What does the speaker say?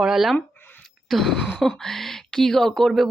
করালাম। তো কী করবে।